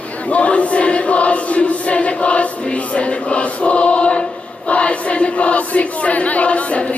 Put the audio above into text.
One Santa Claus, two Santa Claus, three Santa Claus, four, five Santa Claus, six Santa Claus, seven.